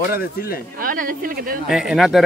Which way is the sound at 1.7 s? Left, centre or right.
Centre.